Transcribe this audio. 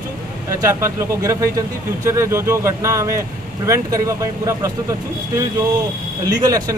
4-5 ଲୋକ ଗିରଫ ହେଇଛନ୍ତି। ଫ୍ୟୁଚରରେ ଯେଉଁ ଯେଉଁ ଘଟଣା ଆମେ ପ୍ରିଭେଣ୍ଟ କରିବା ପାଇଁ ପୁରା ପ୍ରସ୍ତୁତ ଅଛୁ। ଷ୍ଟିଲ୍ ଯେଉଁ ଲିଗାଲ ଆକ୍ସନ୍।